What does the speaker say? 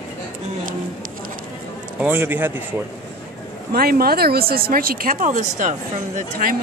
How long have you had these for? My mother was so smart, she kept all this stuff from the time